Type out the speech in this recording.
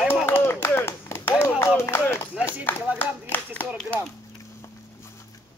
Поймал амура на 7 килограмм 240 грамм.